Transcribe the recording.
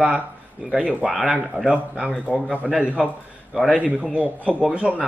Những cái hiệu quả nó đang ở đâu, đang có gặp vấn đề gì không. Ở đây thì mình không có cái shop nào.